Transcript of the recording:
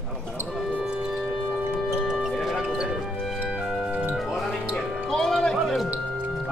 Cola a la izquierda. Cola a la izquierda.